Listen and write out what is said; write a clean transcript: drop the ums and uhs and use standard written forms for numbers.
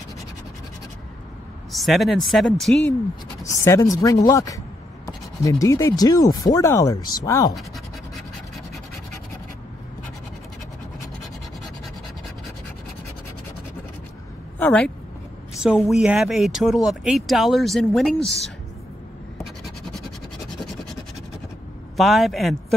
7 and 17. Sevens bring luck. And indeed they do. $4. Wow. All right. So we have a total of $8 in winnings. 5 and